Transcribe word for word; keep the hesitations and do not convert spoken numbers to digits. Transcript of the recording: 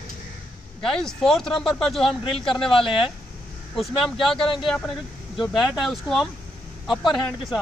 Guys, fourth number पर जो हम ड्रिल करने वाले हैं उसमें हम क्या करेंगे, अपने जो बैट है उसको हम अपर हैंड के साथ।